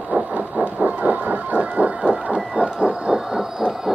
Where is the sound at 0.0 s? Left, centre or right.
Right.